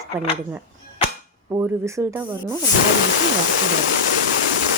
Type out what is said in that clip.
பண்ணிவிடுங்க. ஒரு விசில் தான் வரணும், ரெண்டாவது விசில் வரக்கூடாது.